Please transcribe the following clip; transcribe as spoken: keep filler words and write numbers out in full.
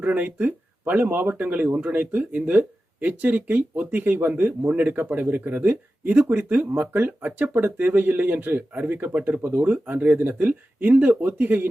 ஒன்றிணைத்து பல மாவட்டங்களை ஒன்றிணைத்து இந்த எச்சரிக்கை ஒத்திகை வந்து முன்னெடுக்கப்படவிருக்கிறது. இது குறித்து மக்கள் அச்சப்பட தேவையில்லை என்று அறிவிக்கப்பட்டிருப்பதோடு அன்றைய தினத்தில் இந்த ஒத்திகையின்.